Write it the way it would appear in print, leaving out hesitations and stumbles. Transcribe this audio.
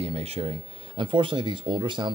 DMA sharing. Unfortunately, these older sound